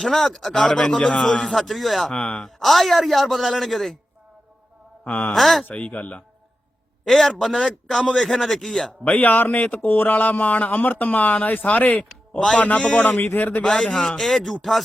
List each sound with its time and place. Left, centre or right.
0.0 s speech: centre
0.5 s a man's voice: centre
1.5 s speech: centre
2.1 s speech: centre
2.6 s speech: centre
5.0 s speech: left
5.3 s speech: centre
5.6 s speech: left
7.0 s a man's voice: centre
8.9 s speech: left
14.2 s speech: centre